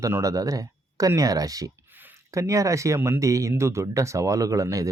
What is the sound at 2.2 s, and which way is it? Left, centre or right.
Speech, right.